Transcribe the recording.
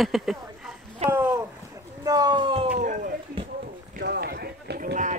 Oh, no! God. Glad.